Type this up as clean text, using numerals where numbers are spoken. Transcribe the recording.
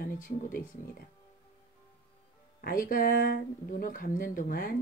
하는 친구도 있습니다. 아이가 눈을 감는 동안.